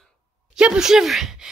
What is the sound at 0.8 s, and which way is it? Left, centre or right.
Speech, centre.